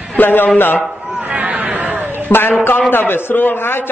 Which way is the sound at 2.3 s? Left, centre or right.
Left.